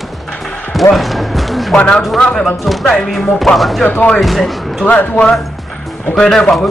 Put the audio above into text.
Ui, quả nào chúng ta phải bắn trúng, tại vì một quả bắn trượt thôi chúng ta lại thua đấy. Ok, đây quả cuối.